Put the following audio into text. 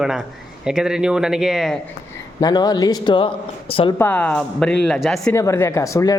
ಅಣ್ಣ. ಯಾಕೆಂದರೆ ನೀವು ನನಗೆ, ನಾನು ಲೀಸ್ಟು ಸ್ವಲ್ಪ ಬರೀಲಿಲ್ಲ, ಜಾಸ್ತಿನೇ ಬರೆದೆ ಅಕ್ಕ, ಸುಳ್ಳು.